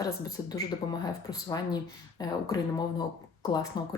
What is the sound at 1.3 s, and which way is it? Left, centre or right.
Speech, centre.